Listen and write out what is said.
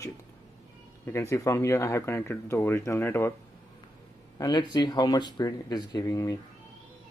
You can see from here I have connected to the original network, and let's see how much speed it is giving me.